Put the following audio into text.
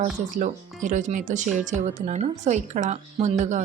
ప్రాసెస్లో ఈరోజు మీతో షేర్ చేయబోతున్నాను. సో ఇక్కడ ముందుగా.